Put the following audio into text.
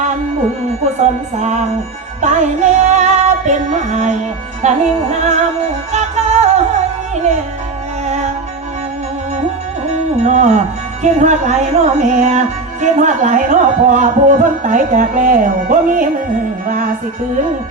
นบุญกุศลสร้างตายแน่เป็นไม้กะนิ่งน้ำกะเคยแน่ นอคิดฮอดไหลนอแม่คิดฮอดไหลนอพ่อผู้เพิ่นตายจากแล้วบ่มีมือว่าสิคืน